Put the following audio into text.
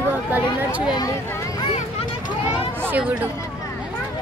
అక్కడ ఉన్నారు చూడండి శివుడు.